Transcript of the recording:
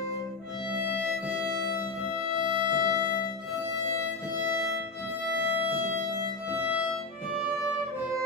(no speech)